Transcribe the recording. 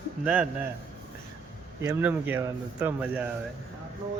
ના ના, એમને એમ કહેવાનું તો મજા આવે.